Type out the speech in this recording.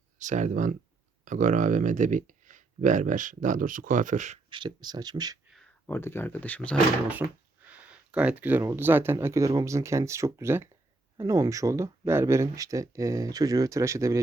Serdivan Agora AVM'de bir berber, daha doğrusu kuaför işletmesi açmış. Oradaki arkadaşımıza hayırlı olsun. Gayet güzel oldu. Zaten akülü arabamızın kendisi çok güzel. Ne olmuş oldu? Berberin işte çocuğu tıraş edebileceği.